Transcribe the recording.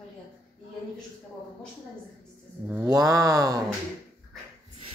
Туалет. И я не вижу второго. Можешь туда не заходить? Wow.